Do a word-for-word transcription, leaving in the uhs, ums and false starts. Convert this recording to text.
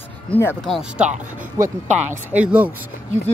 Never gonna stop with them things. Hey, Los, you.